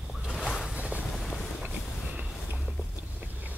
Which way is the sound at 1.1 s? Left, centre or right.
Centre.